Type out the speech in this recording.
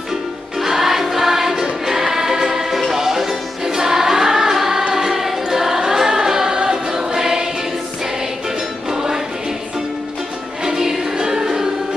I find a match. 'Cause I love the way you say good morning, and you.